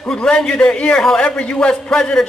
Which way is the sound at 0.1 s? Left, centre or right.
Centre.